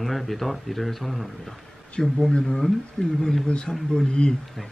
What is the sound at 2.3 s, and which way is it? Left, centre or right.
Speech, left.